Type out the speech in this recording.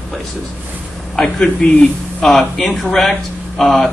Places. I could be incorrect.